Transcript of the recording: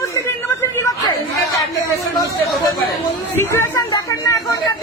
মুসলিম হিন্দু মুসলিম কি করছে? সিচুয়েশন দেখেন না এখনকার।